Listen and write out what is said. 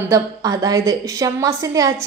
അതായത് ഷമ്മാസിന്റെ ആ